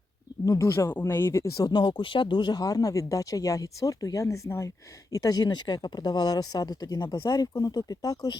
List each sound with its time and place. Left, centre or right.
0.4 s speech: left
0.7 s speech: left
1.6 s speech: left
5.1 s speech: left
7.0 s speech: left
7.5 s speech: left